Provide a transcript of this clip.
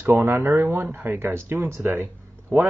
What's going on, everyone? How you guys doing today? What